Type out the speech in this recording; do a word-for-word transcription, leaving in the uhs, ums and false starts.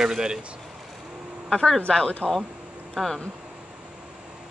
Whatever that is. I've heard of xylitol. Um,